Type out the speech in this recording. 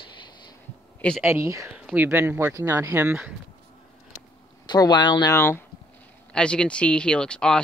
is Eddie. We've been working on him for a while now. As you can see, he looks awesome.